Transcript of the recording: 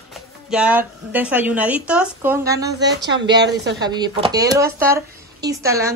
Ya desayunaditos con ganas de chambear, dice el Javibi, porque él va a estar instalando.